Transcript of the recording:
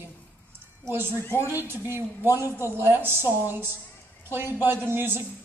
Was reported to be one of the last songs played by the music